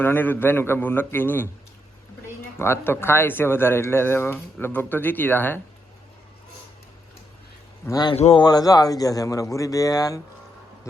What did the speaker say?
અનિરુદ્ધભાઈનું કઈ બહુ નક્કી નહીં. વાત તો ખાય છે વધારે, એટલે લગભગ તો જીતી જાહે. હા, જો વળે જો આવી ગયા છે અમારા ભૂરીબેન.